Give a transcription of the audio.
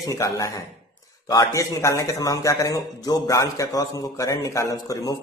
निकालना है। तो RTH निकालने के समय हम क्या करेंगे, जो ब्रांच के अक्रॉस हमको करंट निकालना है उसको रिमूव।